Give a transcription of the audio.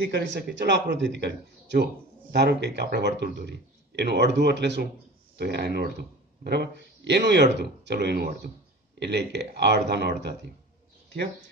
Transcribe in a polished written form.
કરી શકીએ. ચલો, આકૃતિથી કરી. જો ધારો કે આપણે વર્તુળ દોરીએ, એનું અડધું એટલે શું? તો એનું અડધું, બરાબર? એનું અડધું, ચલો એનું અડધું એટલે કે આ અડધાનો અડધા થયો.